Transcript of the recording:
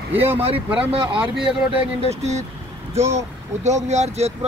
ये हमारी फर्म है RB agrotech industries, जो उद्योग विहार जैतपुरा।